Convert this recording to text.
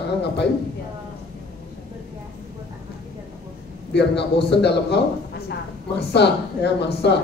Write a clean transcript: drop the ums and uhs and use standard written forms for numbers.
Ngapain? Biar nggak bosen dalam hal masak, ya masak.